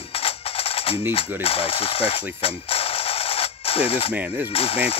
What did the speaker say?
You need good advice, especially from this man. This man.